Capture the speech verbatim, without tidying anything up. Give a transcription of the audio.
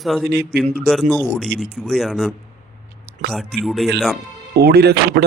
പ്രസാദിനെ പിന്തുടർന്ന് ഓടിയിരിക്കുകയാണ് കാട്ടിലൂടെയെല്ലാം. ഓടി രക്ഷപ്പെടാൻ.